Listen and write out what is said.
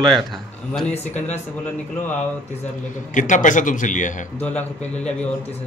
बुलाया था? मैंने सिकंदरा से बोला निकलो आओ 30,000 लेके। कितना पैसा तुमसे लिया है? 2 लाख रुपए ले लिया अभी और 30,000।